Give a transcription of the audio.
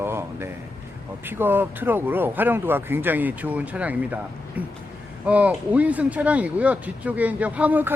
네, 픽업 트럭으로 활용도가 굉장히 좋은 차량입니다. 5인승 차량이고요. 뒤쪽에 이제 화물